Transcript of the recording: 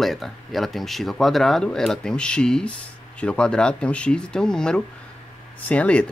Ela tem um x ao quadrado, ela tem um x, x ao quadrado, tem um x e tem um número sem a letra.